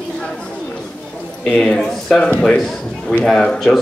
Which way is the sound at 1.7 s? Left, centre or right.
Centre.